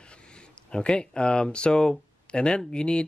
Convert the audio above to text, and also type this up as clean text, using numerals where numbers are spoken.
Okay, so, and then you need